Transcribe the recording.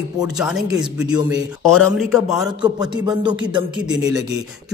Report जानेंगे इस video में। और अमेरिका भारत को प्रतिबंधों की धमकी देने लगे।